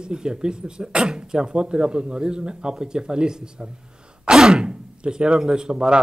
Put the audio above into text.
Και επίστευσε και αμφότεροι, όπως γνωρίζουμε, αποκεφαλίστησαν και χαίρονται στον παράδεισο.